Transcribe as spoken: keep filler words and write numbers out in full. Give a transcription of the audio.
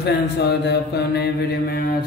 Friends, स्वागत है आपका नए वीडियो में। आज।